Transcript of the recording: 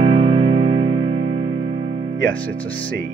Yes, it's a C.